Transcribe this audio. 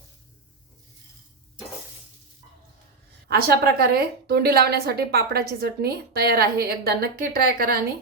अशा प्रकारे तोंडी लावण्यासाठी पापडाची चटणी तयार आहे. एकदा नक्की ट्राय करा आणि.